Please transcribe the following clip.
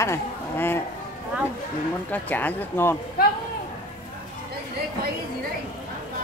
Này. Đấy. Những món cá chả rất ngon.